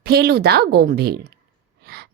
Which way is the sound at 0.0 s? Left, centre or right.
Right.